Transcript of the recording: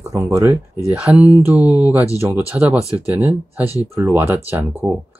그런 거를 이제 한두 가지 정도 찾아봤을 때는 사실 별로 와닿지 않고.